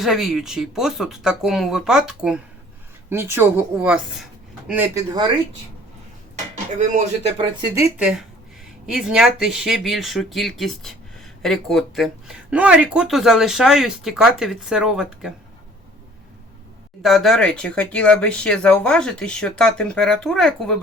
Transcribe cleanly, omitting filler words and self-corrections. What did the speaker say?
Нержавіючий посуд в такому випадку нічого у вас не підгорить. Ви можете процідити і зняти ще більшу кількість рікотти. Ну, а рікотту залишаю стікати від сироватки. Да, до речі, хотіла би ще зауважити, що та температура, яку ви